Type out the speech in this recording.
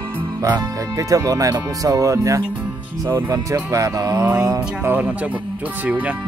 Và cái kích thước của con này nó cũng sâu hơn nhá, sâu hơn con trước và nó to hơn con trước một chút xíu nhá.